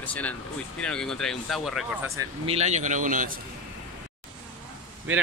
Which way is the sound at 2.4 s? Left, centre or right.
Centre.